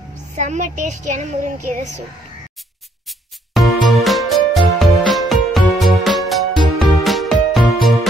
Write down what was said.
செம்ம டேஸ்டியான முருங்கைக்கீரை சூப்.